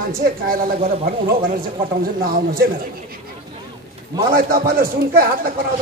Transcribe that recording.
मान्छे काइलालाई गएर भनौँ न भनेर चाहिँ कटाउँछ, नआउनुहोस् है मेरो। मलाई तपाईँले सुनकै हातले कराउँदा।